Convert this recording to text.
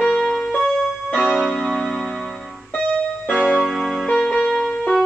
(no speech)